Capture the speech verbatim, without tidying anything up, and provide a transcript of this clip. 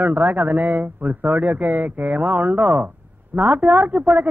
ഉണ്ടാ കഥനെ ഉത്സവടിയൊക്കെ കേമ ഉണ്ടോ? നാട്ടുകാർക്ക് ഇപ്പോഴൊക്കെ.